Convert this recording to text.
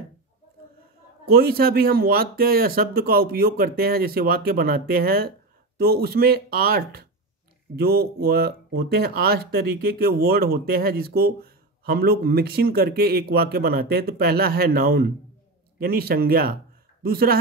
कोई सा भी हम वाक्य या शब्द का उपयोग करते हैं, जैसे वाक्य बनाते हैं, तो उसमें 8 जो होते हैं, 8 तरीके के वर्ड होते हैं जिसको हम लोग मिक्सिंग करके एक वाक्य बनाते हैं। तो पहला है नाउन यानी संज्ञा, दूसरा।